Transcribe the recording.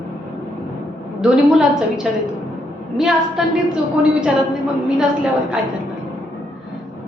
दोन्ही मुलांचा विचार येतो. मी असतानाच कोणी विचारत नाही, मग मी नसल्यावर काय करणार?